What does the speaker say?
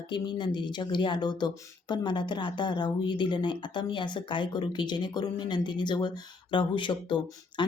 की मी नंदिनीच्या घरी आलो होतो, पण मला तर आता राहूही दिलं नाही. आता मी असं काय करू की जेणेकरून मी नंदिनीजवळ राहू शकतो? आणि.